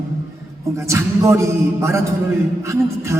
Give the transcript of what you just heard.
뭔가 장거리 마라톤을 하는 듯한.